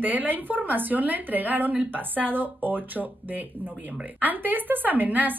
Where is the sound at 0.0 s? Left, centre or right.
Right.